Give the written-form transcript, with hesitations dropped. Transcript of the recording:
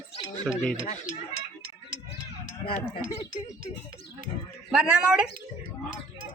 સજાઈ. મારું નામ આવડે?